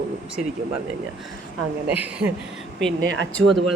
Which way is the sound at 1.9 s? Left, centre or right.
Centre.